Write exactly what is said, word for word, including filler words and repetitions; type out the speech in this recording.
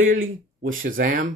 Clearly, with Shazam.